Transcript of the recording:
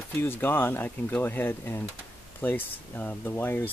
Fuse gone, I can go ahead and place the wires.